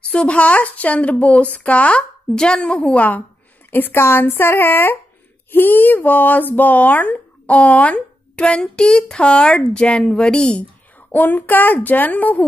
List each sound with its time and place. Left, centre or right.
0.1 s speech: left
3.7 s speech: left; by 10.6 s centre
11.1 s speech: left